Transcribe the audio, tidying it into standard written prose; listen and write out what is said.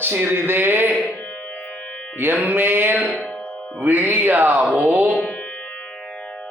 சிறிதே எம்மேல் விழியாவோ.